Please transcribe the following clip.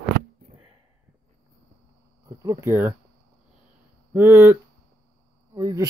Quick look here. But we just